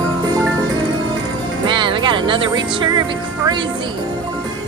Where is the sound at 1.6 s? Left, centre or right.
Centre.